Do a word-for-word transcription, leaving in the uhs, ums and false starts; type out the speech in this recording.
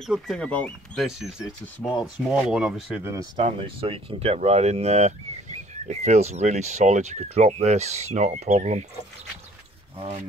The good thing about this is it's a small, smaller one obviously than a Stanley, so you can get right in there. It feels really solid. You could drop this, not a problem. Um,